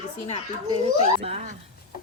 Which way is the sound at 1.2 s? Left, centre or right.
Centre.